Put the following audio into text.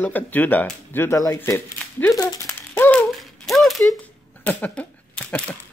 Look at Judah. Judah likes it. Judah, hello. Hello, kids.